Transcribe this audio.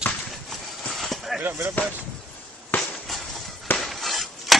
Mira, mira para eso.